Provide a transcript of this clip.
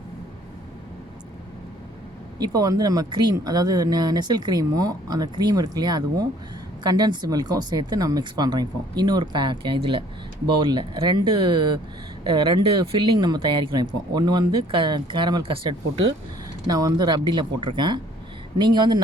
இப்போ வந்து நம்ம க்ரீம், அதாவது நெசில் க்ரீமும் அந்த க்ரீம் இருக்கு இல்லையா, அதுவும் கண்டென்ஸ்டு மில்க்கும் சேர்த்து நம்ம மிக்ஸ் பண்ணுறோம். இப்போ இன்னொரு பேக் இதில் பவுலில் ரெண்டு ஃபில்லிங் நம்ம தயாரிக்கிறோம். இப்போ ஒன்று வந்து கேரமல் கஸ்டர்ட் போட்டு நான் வந்து ரப்டியில் போட்டிருக்கேன். நீங்கள் வந்து